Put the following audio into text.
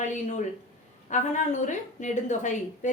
நூல். அகநானூறு நெடுந்தொகை.